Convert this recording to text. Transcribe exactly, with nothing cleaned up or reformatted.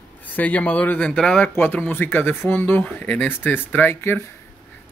Seis llamadores de entrada, cuatro músicas de fondo en este Striker.